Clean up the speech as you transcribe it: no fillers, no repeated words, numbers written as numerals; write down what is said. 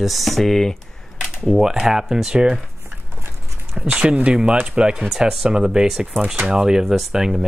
Just see what happens here. It shouldn't do much, but I can test some of the basic functionality of this thing to